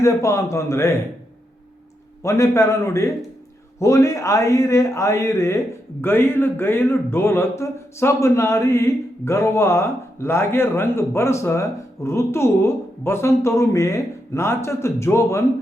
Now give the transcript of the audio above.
ಇದೆಪ್ಪ ಅಂತಂದರೆ, ಒಂದನೇ ಪ್ಯಾರ ನೋಡಿ. ಹೋಲಿ ಆಯಿ ರೇ ಆಯಿ ರೇ ಗೈಲ್ ಗೈಲ್ ಡೋಲತ್ ಸಬ್ ನಾರಿ ಗರ್ವಾ ಲಾಗೆ ರಂಗ್ ಬರಸ ಋತು ಬಸಂತರು ಮೇ ನಾಚತ್ ಜೋಬನ್.